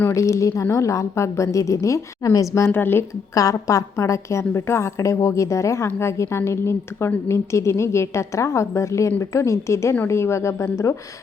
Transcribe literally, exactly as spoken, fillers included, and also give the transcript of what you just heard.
ನೋಡಿ, ಇಲ್ಲಿ ನಾನು ಲಾಲ್ಬಾಗ್ ಬಂದಿದ್ದೀನಿ. ನಮ್ಮ ಯಜಮಾನ್ರಲ್ಲಿ ಕಾರ್ ಪಾರ್ಕ್ ಮಾಡೋಕ್ಕೆ ಅಂದ್ಬಿಟ್ಟು ಆ ಕಡೆ ಹೋಗಿದ್ದಾರೆ. ಹಾಗಾಗಿ ನಾನು ಇಲ್ಲಿ ನಿಂತ್ಕೊಂಡು ನಿಂತಿದ್ದೀನಿ ಗೇಟ್ ಹತ್ರ. ಅವ್ರು ಬರಲಿ ಅಂದ್ಬಿಟ್ಟು ನಿಂತಿದ್ದೆ. ನೋಡಿ, ಇವಾಗ ಬಂದರು.